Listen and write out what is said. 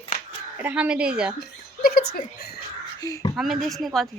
এটা হামে দিয়ে যা। দেখেছো? হামে দিস নি কত।